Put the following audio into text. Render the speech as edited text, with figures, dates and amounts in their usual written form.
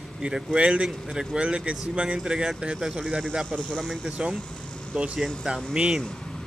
Y recuerden que sí van a entregar tarjeta de solidaridad, pero solamente son 200,000.